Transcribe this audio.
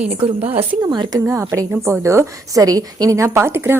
எனக்கு ரொம்ப அசிங்கமா இருக்குங்க அப்படின்னு போதும் சரி இனி நான் பாத்துக்கிறேன்.